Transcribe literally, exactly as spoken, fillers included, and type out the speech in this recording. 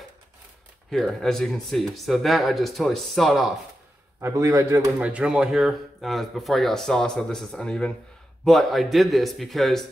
Here, as you can see. So that I just totally sawed off. I believe I did it with my Dremel here uh, before I got a saw, so this is uneven. But I did this because